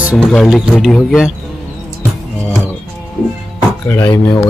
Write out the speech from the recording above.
लहसुन garlic ready हो गया और कढ़ाई में।